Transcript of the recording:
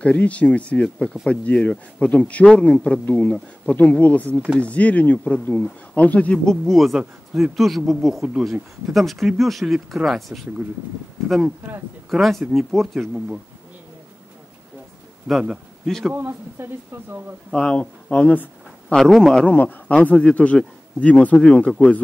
Коричневый цвет под дерево, потом черным продуно, потом волосы, смотри, зеленью продуно. А он, смотри, Бобо, смотри, тоже Бобо художник. Ты там шкребешь или красишь? Я говорю, ты там красит, не портишь, Бобо? Да, да. Видишь, как... Бобо у нас специалист по золоту. А у нас... А Рома, а он, смотри, тоже, Дима, смотри, он какой.